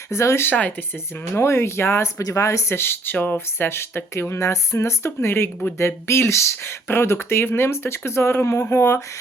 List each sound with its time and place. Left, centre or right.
0.1 s speech: left